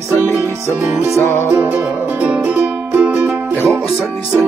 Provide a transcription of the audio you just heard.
Sanisa Musa. E hoʻosanisani.